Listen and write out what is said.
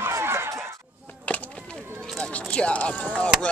Nice job. All right.